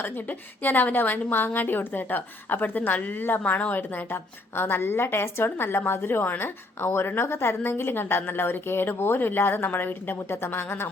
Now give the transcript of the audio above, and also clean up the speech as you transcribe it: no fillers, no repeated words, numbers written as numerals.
പറഞ്ഞിട്ട് ഞാൻ അവന് മാങ്ങാണ്ടി കൊടുത്തു കേട്ടോ. അപ്പോഴത്തെ നല്ല മണമായിരുന്നു കേട്ടോ. നല്ല ടേസ്റ്റുമാണ്, നല്ല മധുരമാണ്. ഒരെണ്ണമൊക്കെ തരുന്നെങ്കിലും കണ്ടാ നല്ല ഒരു കേട് പോലും ഇല്ലാതെ നമ്മുടെ വീടിന്റെ മുറ്റത്തെ മാങ്ങ.